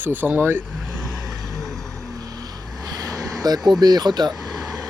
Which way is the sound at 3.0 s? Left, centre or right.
Right.